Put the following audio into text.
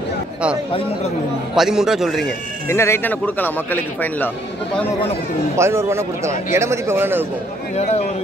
13 ரூபா சொல்கிறீங்க. என்ன ரேட்டான கொடுக்கலாம் மக்களுக்கு ஃபைனலாக? 11 ரூபா கொடுத்துருவோம். 11 ரூபானா கொடுத்தலாம். இட மதிப்பு எவ்வளோன்னு இருக்கும்? இடம் ஒரு